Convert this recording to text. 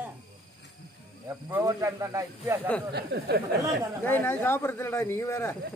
எப்போ டைம் தான்டா, இப்பயா சாப்பிடுற? டேய், நான் சாப்பிட்றது இல்லடா, நீ வேற.